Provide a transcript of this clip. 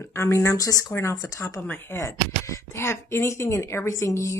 I mean, I'm just going off the top of my head. They have anything and everything you